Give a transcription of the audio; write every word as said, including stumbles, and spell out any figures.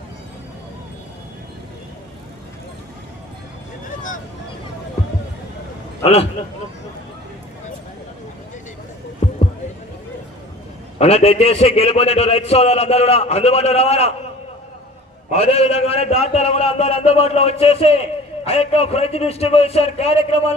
అలా అలా దయచేసి గెలుపొందే రైతు సోదరులందరూ కూడా అందుబాటులో రావాలా? అదే విధంగానే దాతలు కూడా అందరూ అందుబాటులో వచ్చేసి ఆ యొక్క ప్రైజ్ డిస్ట్రిబ్యూషన్ కార్యక్రమాలు.